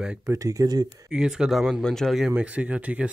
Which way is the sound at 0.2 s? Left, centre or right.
Right.